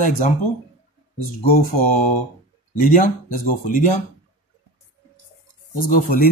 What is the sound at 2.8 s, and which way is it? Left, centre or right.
Speech, left.